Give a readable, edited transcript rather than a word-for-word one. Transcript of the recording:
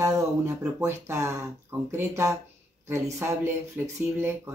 Una propuesta concreta, realizable, flexible.